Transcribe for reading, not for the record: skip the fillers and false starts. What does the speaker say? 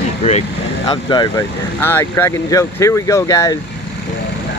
Rick, I'm sorry, buddy. All right, cracking jokes. Here we go, guys.